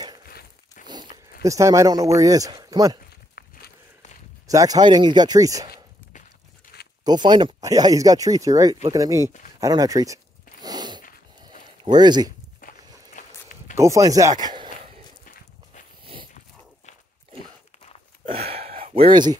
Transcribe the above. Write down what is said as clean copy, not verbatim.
This time I don't know where he is. Come on. Zach's hiding. He's got treats. Go find him. Yeah, he's got treats. You're right. Looking at me. I don't have treats. Where is he? Go find Zach. Where is he?